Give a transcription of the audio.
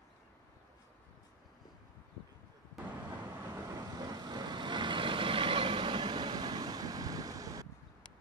(no speech)